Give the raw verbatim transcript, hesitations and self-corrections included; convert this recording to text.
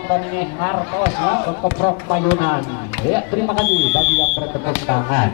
Ini hartos ya kekeprok mayunan. Ya, terima kasih bagi yang bertepuk tangan.